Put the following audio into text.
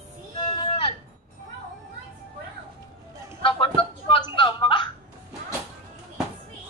나 벌써 무서워진 거야, 엄마가?